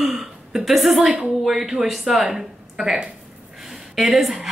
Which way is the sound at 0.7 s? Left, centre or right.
Centre.